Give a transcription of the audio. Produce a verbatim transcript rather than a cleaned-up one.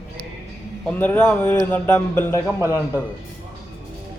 ഒന്നര ഗ്രാം വരുന്ന ഡംബലിന്റെ കമ്മലാണ് കേട്ടത്.